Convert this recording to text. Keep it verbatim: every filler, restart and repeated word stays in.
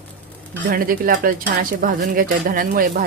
धणे देखील आपल्याला छान असे भाजून घ्यायचे आहेत. धण्यांमुळे.